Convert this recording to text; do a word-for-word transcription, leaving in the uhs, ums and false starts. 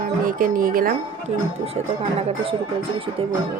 মেয়েকে নিয়ে গেলাম, কিন্তু সে তো কান্নাকাটি শুরু করেছে, কিছুতেই বলবো।